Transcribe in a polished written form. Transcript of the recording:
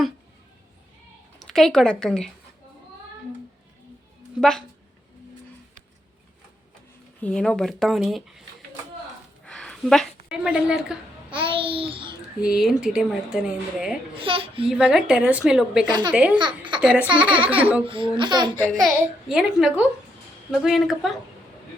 ಕೈ ಕೊಡಕ್ಕಂಗೆ ಬಾ. ಏನೋ ಬರ್ತಾವನಿ, ಬಾ. ಮಾಡಲ್ಲರ್ಗ ಏನು ತೀಟೆ ಮಾಡ್ತಾನೆ ಅಂದರೆ, ಇವಾಗ ಟೆರೆಸ್ ಮೇಲೆ ಹೋಗ್ಬೇಕಂತೆ, ಟೆರೆಸ್ ಮೇಲೆ ಕರ್ಕೊಂಡು ಹೋಗು ಅಂತ ಅಂತ ಇದೆ. ಏನಕ್ಕೆ ನಗು ನಗು ಏನಕ್ಕಪ್ಪ?